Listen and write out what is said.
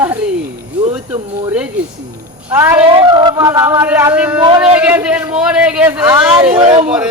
আরে ওই তো মরে গেছি। আরে কপাল আমার, আপনি মরে গেছেন, মরে গেছেন। আরে মরে।